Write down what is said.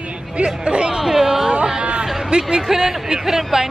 Thank you. We couldn't find.